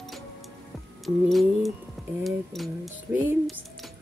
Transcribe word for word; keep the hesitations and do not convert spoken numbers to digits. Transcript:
Meat, egg, or shrimps.